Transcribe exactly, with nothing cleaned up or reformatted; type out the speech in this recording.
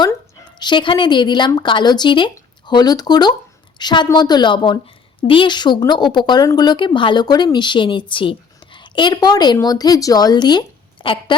সেখানে দিয়ে দিলাম কালো জিরে, হলুদ গুঁড়ো, স্বাদ মতো লবণ দিয়ে শুকনো উপকরণগুলোকে ভালো করে মিশিয়ে নিচ্ছি। এরপর এর মধ্যে জল দিয়ে একটা।